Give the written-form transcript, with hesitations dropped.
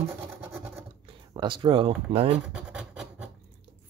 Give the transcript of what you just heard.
Last row, 9,